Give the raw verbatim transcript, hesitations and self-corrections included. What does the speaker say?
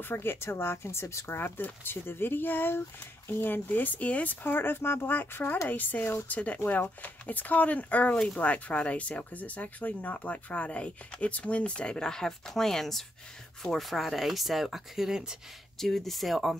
Forget to like and subscribe the, to the video. And this is part of my Black Friday sale today. Well, it's called an early Black Friday sale because it's actually not Black Friday. It's Wednesday, but I have plans for Friday, so I couldn't do the sale on